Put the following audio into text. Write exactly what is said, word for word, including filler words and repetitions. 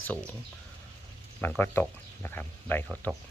สูง มันก็ตกนะครับ ใบเขาตก